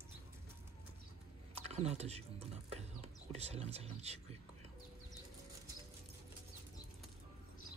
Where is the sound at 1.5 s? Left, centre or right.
Right.